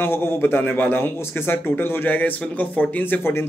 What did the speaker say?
होगा वो बताने वाला हूँ। उसके साथ टोटल हो जाएगा इस फिल्म का 14 से 14।